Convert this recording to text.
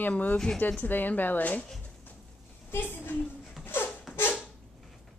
A move you did today in ballet? This is the move.